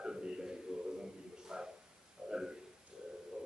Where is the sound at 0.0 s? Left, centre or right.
Centre.